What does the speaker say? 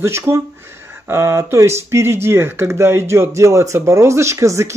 То есть впереди, когда идет, делается бороздочка,